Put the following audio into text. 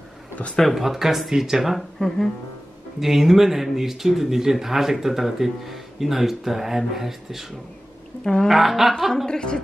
Тусдаа подкаст хийж байгаа. Тэгээ энэ маань харин эрчүүдэд нэлээд таалагдаад байгаа. Тэгээд энэ хоёртой аймар хайртай шүү. Аа, хамтрагч.